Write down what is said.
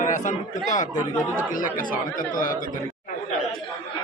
Ration ঢুকতে তো আর দেরি করে তো কিনলে একটা অনেক তো এত দেরি।